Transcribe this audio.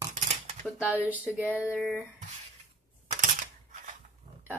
Put those together. Got